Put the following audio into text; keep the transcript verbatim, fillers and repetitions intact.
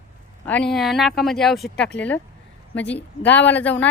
आणि नाकामध्ये औषध टाकलेलं, म्हणजे गावाला जाऊन.